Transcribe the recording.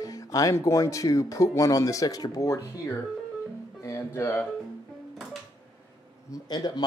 I'm going to put one on this extra board here and end up